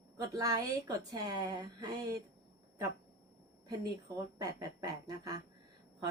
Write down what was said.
กดไลค์ กดแชร์ให้ กับ เพนนีโค้ด888 นะคะ ขอ